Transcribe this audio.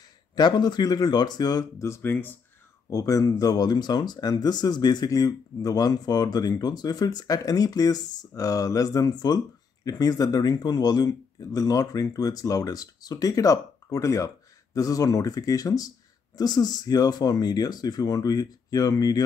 Tap on the three little dots here. This brings open the volume sounds, and this is basically the one for the ringtone. So if it's at any place less than full, it means that the ringtone volume will not ring to its loudest. So take it up, totally up. This is for notifications. This is here for media. So if you want to hear media